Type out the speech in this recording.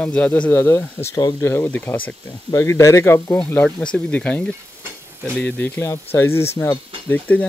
हम ज़्यादा से ज़्यादा स्टॉक जो है वो दिखा सकते हैं। बाकी डायरेक्ट आपको लाट में से भी दिखाएंगे। पहले ये देख लें आप, साइज़ इसमें आप देखते जाएँ।